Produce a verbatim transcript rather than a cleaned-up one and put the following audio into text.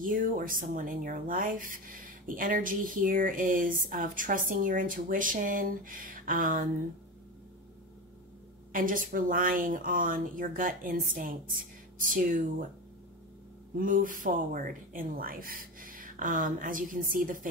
You or someone in your life. The energy here is of trusting your intuition, um, and just relying on your gut instinct to move forward in life. Um, as you can see, the